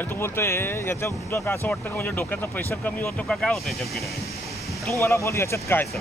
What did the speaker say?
तू बोलतोय याच्यात तुला का असं वाटतं का, म्हणजे डोक्याचं प्रेशर कमी होतो का, काय होतं याच्या पिण्याने? तू मला बोल, याच्यात काय?